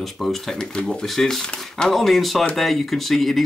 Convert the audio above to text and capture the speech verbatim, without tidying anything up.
I suppose technically what this is. And on the inside there you can see it is.